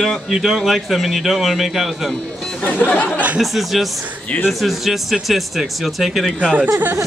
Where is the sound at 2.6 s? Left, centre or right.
Left.